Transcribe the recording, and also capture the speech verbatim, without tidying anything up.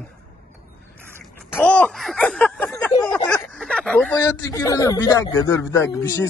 Oh! Babaya tükürülür. Bir dakika dur, bir dakika. Bir şey.